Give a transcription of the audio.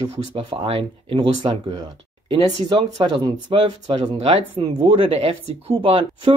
Fußballverein in Russland gehört. In der Saison 2012/2013 wurde der FC Kuban